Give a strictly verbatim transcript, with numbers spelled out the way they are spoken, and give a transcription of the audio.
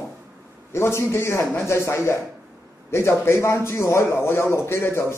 你嗰千幾億係唔撚使使嘅，你就俾翻珠海嗱，我有落機咧就。